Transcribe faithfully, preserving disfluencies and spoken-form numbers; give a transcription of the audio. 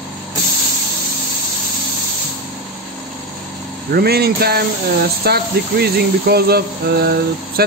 Remaining time uh, start decreasing because of uh, set.